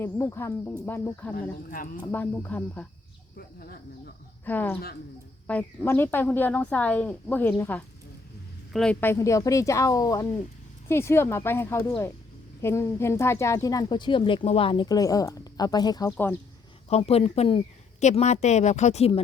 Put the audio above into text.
บุ้งคำบ้านบุ้งคำอะนะ บ้านบุ้งคำค่ะ ค่ะ ไปวันนี้ไปคนเดียวน้องทรายบ่เห็นค่ะ ก็เลยไปคนเดียวพอดีจะเอาอันที่เชื่อมมาไปให้เขาด้วย เห็นพระอาจารย์ที่นั่นเขาเชื่อมเหล็กเมื่อวานนี้ก็เลยเอาไปให้เขาก่อน ของเพิ่นเพิ่นเก็บมาแต่แบบเขาทิ่ม